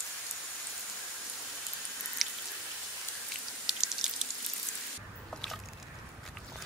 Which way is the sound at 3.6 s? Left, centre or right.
Centre.